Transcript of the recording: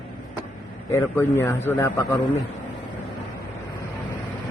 Aircon niya. So napakarumi.